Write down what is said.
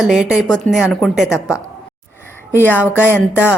Late అయిపోతుంది అనుకుంటే తప్ప. ఈ ఆవకాయ ఎంత